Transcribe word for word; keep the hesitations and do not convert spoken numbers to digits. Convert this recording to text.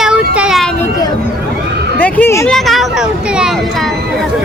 উঠতে যায়নি কেউ। দেখি। এগুলো কাউকে উঠতে যায়নি কাউকে।